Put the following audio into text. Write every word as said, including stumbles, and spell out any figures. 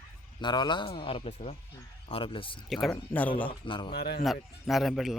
నర్వాల ఆరో ప్లేస్ కదా, ఆరో ప్లేస్. ఎక్కడ? నరుల? నర్వ. నారాయణపేటలో.